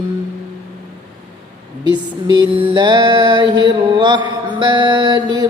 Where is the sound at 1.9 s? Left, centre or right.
Centre.